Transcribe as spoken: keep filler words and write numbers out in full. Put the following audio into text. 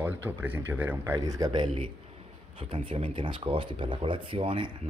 Per esempio avere un paio di sgabelli sostanzialmente nascosti per la colazione.